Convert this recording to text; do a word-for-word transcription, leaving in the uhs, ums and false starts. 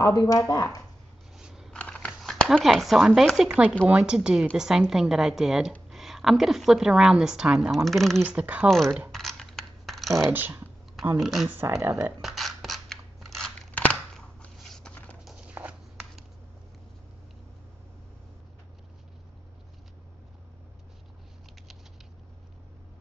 I'll be right back. Okay, so I'm basically going to do the same thing that I did. I'm gonna flip it around this time though. I'm gonna use the colored edge on the inside of it.